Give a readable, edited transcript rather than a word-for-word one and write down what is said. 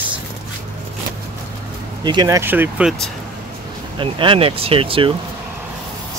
You can actually put an annex here too.